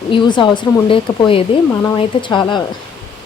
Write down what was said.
Use అవసరం ఉండకపోయేది. మనం అయితే చాలా.